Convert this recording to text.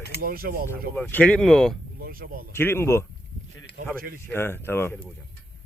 Kullanışa bağlı hocam. Çelik mi o? Kullanışa bağlı. Çelik mi bu? Tabii çelik. He, tamam. Çelik hocam.